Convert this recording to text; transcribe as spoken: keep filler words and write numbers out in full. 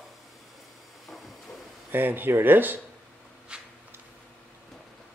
And here it is.